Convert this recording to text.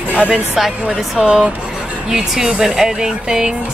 I've been slacking with this whole YouTube and editing thing.